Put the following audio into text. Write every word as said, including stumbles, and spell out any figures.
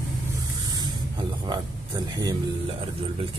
هلا بعد تلحيم الارجل.